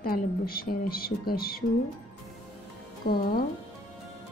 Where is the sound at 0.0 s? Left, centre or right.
Left.